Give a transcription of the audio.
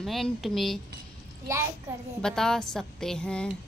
Comment में like कर देना। बता सकते हैं।